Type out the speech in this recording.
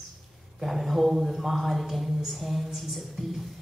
Grabbing hold of my heart again in his hands, he's a thief.